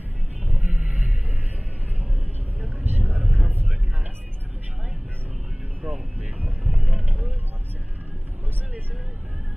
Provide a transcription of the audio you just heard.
Probably. Muslim, isn't it?